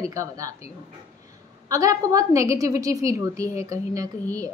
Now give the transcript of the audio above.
तरीका बताती हूँ। अगर आपको बहुत नेगेटिविटी फील होती है कहीं ना कहीं।